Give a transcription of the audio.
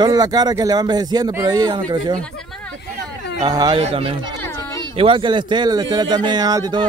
Solo la cara que le va envejeciendo, pero ahí ya no creció. Ajá, yo también. Igual que la Estela también es alta y todo.